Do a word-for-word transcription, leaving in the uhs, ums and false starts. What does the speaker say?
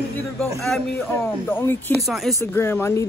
Either go add me, um, the only keys on Instagram. I need.